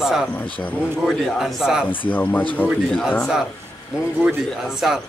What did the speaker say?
Mashallah. Mun gode, Ansar. You can see how much happy they are. Ansar. Mun gode, Ansar.